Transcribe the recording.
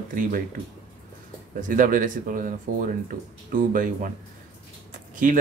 3 by 2 plus இது அப்படியே reciprocal 4 into 2 by 1. கீழே.